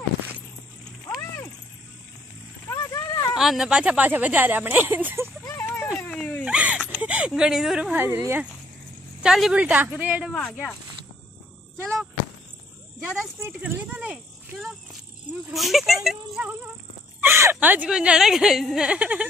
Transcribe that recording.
हाँ, पाछा पाछा बजा रहे अपने। घणी दूर भाज लिया। चल जी बुलटा। ग्रेड में आ गया। चलो, ज्यादा स्पीड कर ली तूने। चलो। आज कौन जाना करे इसने?